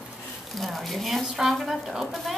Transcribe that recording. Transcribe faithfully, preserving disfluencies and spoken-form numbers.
Now, your hand's strong enough to open that?